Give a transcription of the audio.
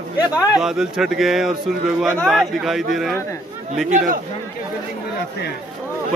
बादल छट गए हैं और सूर्य भगवान बाहर दिखाई दे रहे हैं, लेकिन अब।